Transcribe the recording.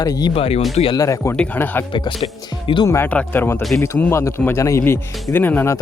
ಈ ಬಾರಿ ಅಂತೂ ಎಲ್ಲರ ಅಕೌಂಟಿಗೆ ಹಣ ಹಾಕಬೇಕಷ್ಟೇ. ಇದು ಮ್ಯಾಟ್ರ್ ಆಗ್ತಾ ಇರುವಂಥದ್ದು. ಇಲ್ಲಿ ತುಂಬ ಅಂದರೆ ತುಂಬ ಜನ ಇಲ್ಲಿ ಇದನ್ನೇ ನನ್ನ.